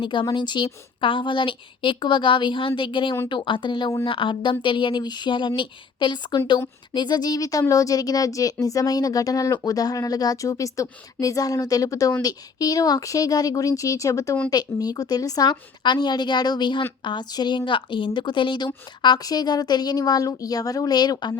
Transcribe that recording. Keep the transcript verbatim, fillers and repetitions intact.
గమనించి కావాలని ఎక్కువగా విహాన్ దగ్గరే ఉంటూ అతనిలో ఉన్న అర్థం తెలియని విషయాలన్నీ తెలుసుకుంటూ నిజ జీవితంలో జరిగిన జ నిజమైన ఘటనలను ఉదాహరణలుగా చూపిస్తూ నిజాలను తెలుపుతూ ఉంది. హీరో అక్షయ్ గారి గురించి చెబుతూ ఉంటే మీకు తెలుసా అని అడిగాడు విహాన్ ఆశ్చర్యంగా. ఎందుకు తెలీదు, అక్షయ్ గారు తెలియని వాళ్ళు ఎవరూ లేరు అన్న.